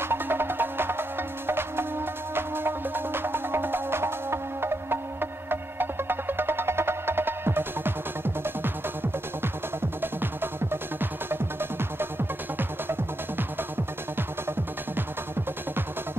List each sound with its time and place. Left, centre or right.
0.0 s music: right
12.5 s music: right